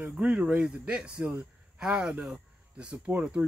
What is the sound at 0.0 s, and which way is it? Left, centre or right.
Speech, centre.